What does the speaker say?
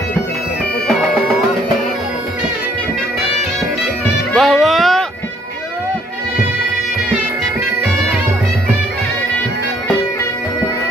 واہ واہ۔